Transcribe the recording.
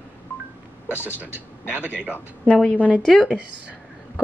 Assistant, navigate up. Now what you want to do is